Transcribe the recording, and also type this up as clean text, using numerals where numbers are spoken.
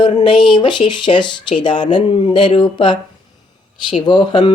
ಗುರುರ್ನೈವ ಶಿಷ್ಯಶ್ಚಿದಾನಂದರೂಪ. ಶಿವೋಹಂ.